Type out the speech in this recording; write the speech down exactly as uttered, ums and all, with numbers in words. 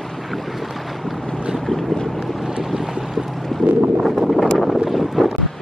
(no speech)